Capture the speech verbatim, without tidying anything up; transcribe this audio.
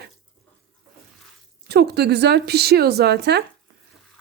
Çok da güzel pişiyor zaten.